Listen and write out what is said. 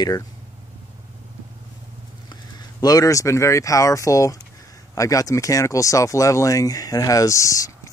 Loader's been very powerful. I've got the mechanical self-leveling. It has